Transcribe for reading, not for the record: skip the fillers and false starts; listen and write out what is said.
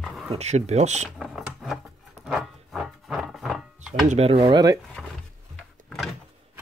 That should be us. Sounds better already.